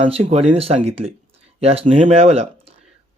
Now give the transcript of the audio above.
मानसिंग घोडे यांनी सांगितले. या स्नेहमेळाव्याला.